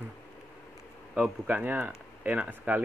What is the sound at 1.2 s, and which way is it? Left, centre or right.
Speech, right.